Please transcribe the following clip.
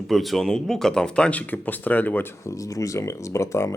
Купив цього ноутбука, там в танчики пострелювати з друзями, з братами.